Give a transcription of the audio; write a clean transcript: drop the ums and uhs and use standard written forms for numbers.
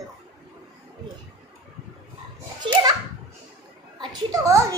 ये अच्छी है ना? अच्छी तो होगी।